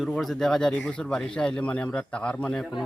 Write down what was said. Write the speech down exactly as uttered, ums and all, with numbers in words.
শুরু করছে। দেখা যায় এই বছর বারিশে আইলে মানে আমরা টাকার মানে কোনো।